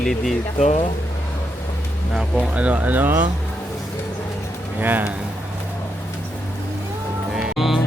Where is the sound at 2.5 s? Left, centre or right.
Centre.